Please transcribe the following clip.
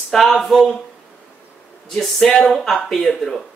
Estavam, disseram a Pedro.